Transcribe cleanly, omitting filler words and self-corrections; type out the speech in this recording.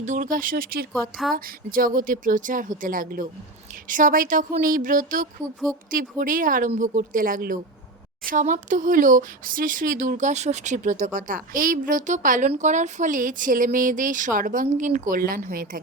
দুর্গা ষষ্ঠীর কথা জগতে প্রচার হতে লাগলো। সবাই তখন এই ব্রত খুব ভক্তি ভরে আরম্ভ করতে লাগলো। সমাপ্ত হলো শ্রী শ্রী দুর্গা ষষ্ঠী ব্রতকথা। এই ব্রত পালন করার ফলে ছেলে মেয়েদের সর্বাঙ্গীন কল্যাণ হয়ে থাকে।